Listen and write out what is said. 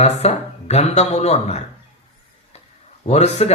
రస, గంధములు అన్నారు. వరుసగా.